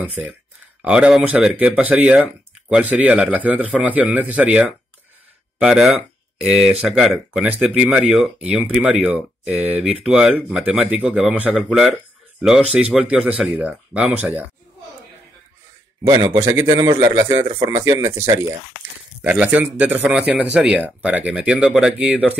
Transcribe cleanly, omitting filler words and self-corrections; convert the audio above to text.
11. Ahora vamos a ver qué pasaría, cuál sería la relación de transformación necesaria para sacar con este primario y un primario virtual, matemático, que vamos a calcular los 6 voltios de salida. Vamos allá. Bueno, pues aquí tenemos la relación de transformación necesaria. La relación de transformación necesaria para que metiendo por aquí